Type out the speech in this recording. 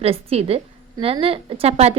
Press ചെയ്ത് ഒന്ന് ചപ്പാത്തി.